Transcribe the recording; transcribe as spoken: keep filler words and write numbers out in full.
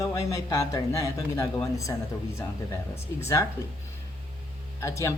Ay may pattern na itong ginagawa ni Senator Risa Hontiveros. Exactly. At yan.